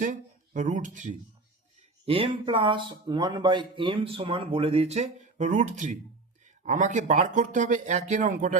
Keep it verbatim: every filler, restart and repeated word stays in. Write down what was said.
Root three. M plus one by M সমান বলে দিয়েছে রুট থ্রি। আমাকে বার করতে হবে একের অঙ্কটা।